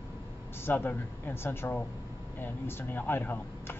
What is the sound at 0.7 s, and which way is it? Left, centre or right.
Speech, left.